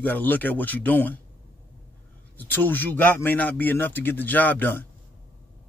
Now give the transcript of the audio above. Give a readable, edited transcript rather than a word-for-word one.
You got to look at what you're doing. The tools you got may not be enough to get the job done.